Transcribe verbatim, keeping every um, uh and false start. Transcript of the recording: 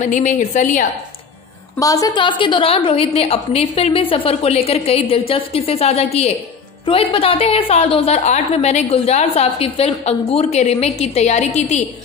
में हिस्सा लिया। मास्टर क्लास के दौरान रोहित ने अपने फिल्मी सफर को लेकर कई दिलचस्प किस्से साझा किए। रोहित बताते हैं, साल दो हज़ार आठ में मैंने गुलजार साहब की फिल्म अंगूर के रीमेक की तैयारी की थी।